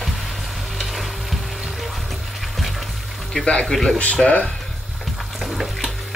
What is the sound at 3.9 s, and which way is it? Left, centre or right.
Speech, left.